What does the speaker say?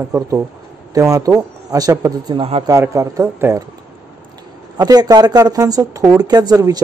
करतो तेव्हा तो अशा पद्धतीनं हा कारकार्थ तयार होतो. आता या कारकार्थांचा थोडक्यात जर विचार.